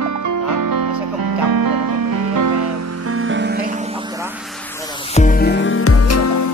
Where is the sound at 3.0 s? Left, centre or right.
Right.